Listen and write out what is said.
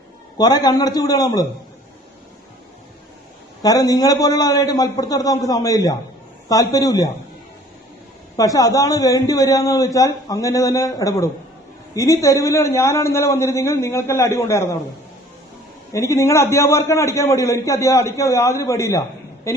കുറെ കണ്ണടച്ചു വിടുകയാണ് നമ്മള്. കാരണം നിങ്ങളെ പോലുള്ള ആളായിട്ട് മൽപ്പിടുത്തം നടത്താൻ നമുക്ക് സമയമില്ല, താല്പര്യമില്ല. പക്ഷെ അതാണ് വേണ്ടി വരിക എന്ന് വെച്ചാൽ അങ്ങനെ തന്നെ ഇടപെടും. ഇനി തെരുവിൽ ഞാനാണ് ഇന്നലെ വന്നിരുന്നെങ്കിൽ നിങ്ങൾക്കെല്ലാം അടി കൊണ്ടായിരുന്നു അവിടെ. എനിക്ക് നിങ്ങളുടെ അധ്യാപകർക്കാണ് അടിക്കാൻ പേടിയുള്ളൂ, എനിക്ക് അടിക്കാൻ യാതൊരു പേടിയില്ല.